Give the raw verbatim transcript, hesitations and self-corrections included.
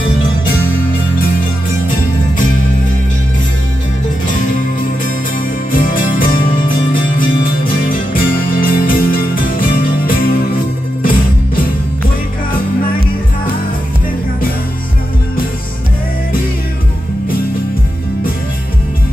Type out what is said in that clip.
Wake up, Maggie, I think I got something to say to you.